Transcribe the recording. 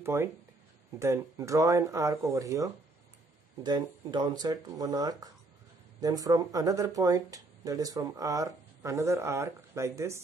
Point, then draw an arc over here, then downset one arc, then from another point, that is from R, another arc like this.